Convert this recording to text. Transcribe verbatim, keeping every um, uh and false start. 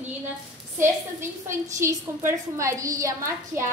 Cestas infantis com perfumaria, maquiagem.